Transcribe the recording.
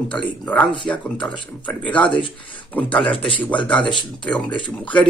Contra la ignorancia, contra las enfermedades, contra las desigualdades entre hombres y mujeres.